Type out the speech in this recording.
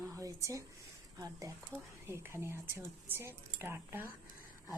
হয়েছে। আর দেখো এখানে আছে হচ্ছে ডাঁটা।